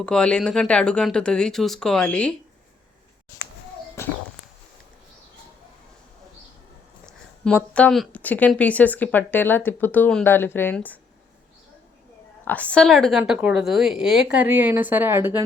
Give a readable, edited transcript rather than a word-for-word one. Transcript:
ఎందుకంటే అడుగంటుతుంది, చూసుకోవాలి. మొత్తం చికెన్ పీసెస్కి పట్టేలా తిప్పుతూ ఉండాలి ఫ్రెండ్స్. అస్సలు అడుగంటకూడదు. ఏ కర్రీ అయినా సరే.